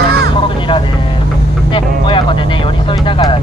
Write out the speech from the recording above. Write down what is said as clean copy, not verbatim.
コクジラです。ね、親子でね、寄り添いながら。